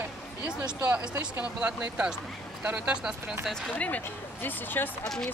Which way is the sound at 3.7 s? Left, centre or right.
Centre.